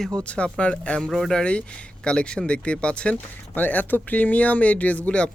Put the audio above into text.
হচ্ছে আপনার embroidery collection দেখতেই পাচ্ছেন, মানে এত প্রিমিয়াম এই ড্রেসগুলি।